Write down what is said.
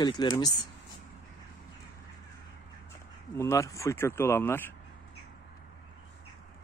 Çeliklerimiz. Bunlar full köklü olanlar.